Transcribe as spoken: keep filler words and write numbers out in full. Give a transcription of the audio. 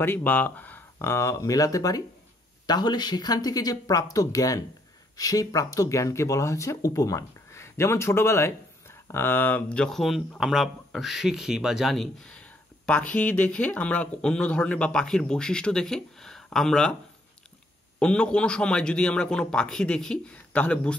পারি বা মেলাতে পারি, তাহলে সেখান থেকে যে প্রাপ্ত জ্ঞান, সেই প্রাপ্ত জ্ঞানকে বলা হচ্ছে উপমান। যেমন ছোটোবেলায় যখন আমরা শিখি বা জানি, পাখি দেখে আমরা অন্য ধরনের বা পাখির বৈশিষ্ট্য দেখে আমরা অন্য কোনো সময় যদি আমরা কোনো পাখি দেখি তাহলে বুঝতে।